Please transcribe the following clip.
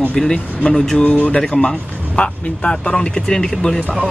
Mobil nih menuju dari Kemang. Pak, minta tolong dikecilin dikit boleh, Pak?